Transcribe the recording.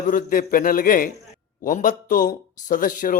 ಅಭಿವೃದ್ಧಿ ಪೆನಲ್ಗೆ 9 ಸದಸ್ಯರು.